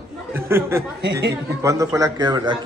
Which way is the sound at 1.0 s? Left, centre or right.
Right.